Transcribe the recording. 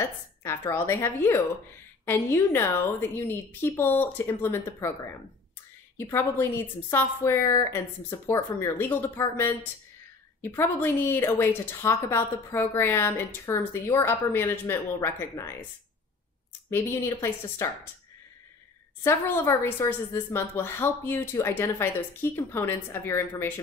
After all, they have you. And you know that you need people to implement the program. You probably need some software and some support from your legal department. You probably need a way to talk about the program in terms that your upper management will recognize. Maybe you need a place to start. Several of our resources this month will help you to identify those key components of your information